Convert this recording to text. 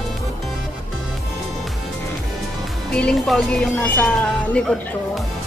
Feeling pogi yung nasa likod ko.